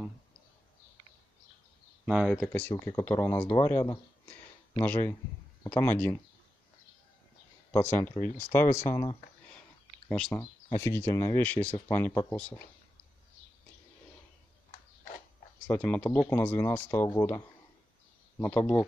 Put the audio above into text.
На этой косилке, которая у нас два ряда ножей, а там один. По центру ставится она. Конечно, офигительная вещь, если в плане покосов. Кстати, мотоблок у нас 2012 года. Мотоблок.